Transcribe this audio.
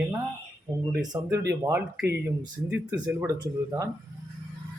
ஏன்னா உங்களுடைய சந்ததியுடைய வாழ்க்கையையும் சிந்தித்து செயல்பட சொல்வதுதான்.